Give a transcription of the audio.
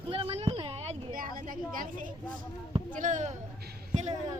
মানবে না আজকে। চলো চলো।